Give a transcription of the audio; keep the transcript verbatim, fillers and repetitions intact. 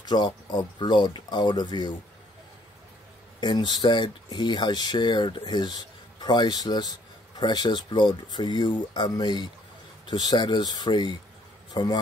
Drop of blood out of you. Instead, he has shared his priceless, precious blood for you and me to set us free from